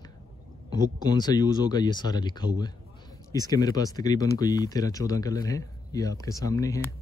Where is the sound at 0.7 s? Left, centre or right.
Centre.